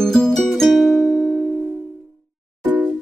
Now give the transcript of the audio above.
(no speech)